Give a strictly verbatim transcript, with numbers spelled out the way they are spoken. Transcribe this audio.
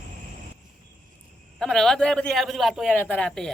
તમે રવા દો યાર બધી આ બધી વાતો યાર અત્યારે રાતે યાર.